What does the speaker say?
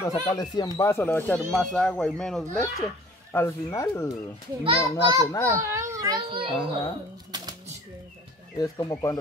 Sacarle 100 vasos, le va a echar más agua y menos leche. Al final no hace nada. Ajá. Es como cuando